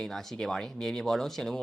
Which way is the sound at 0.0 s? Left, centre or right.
Centre.